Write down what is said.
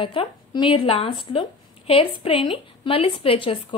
మీరు లాస్ట్లో హెయిర్ స్ప్రేని మళ్ళీ స్ప్రే చేసుకో.